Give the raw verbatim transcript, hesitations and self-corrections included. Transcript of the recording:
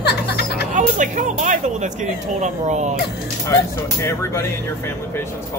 I was like, how am I the one that's getting told I'm wrong? All right, so everybody in your family patients call.